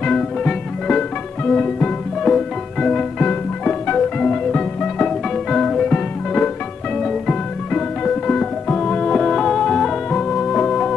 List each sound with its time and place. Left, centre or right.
0.0 s music: centre
1.4 s music: left
2.2 s music: centre
5.5 s music: centre
7.0 s music: centre